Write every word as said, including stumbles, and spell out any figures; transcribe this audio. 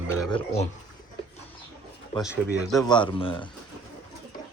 Beraber on. Başka bir yerde var mı?